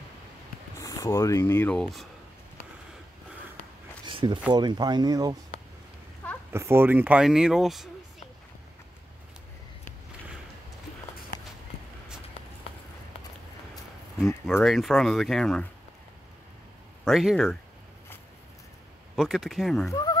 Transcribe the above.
Floating needles. See the floating pine needles? Huh? The floating pine needles? Let me see. Right in front of the camera. Right here. Look at the camera.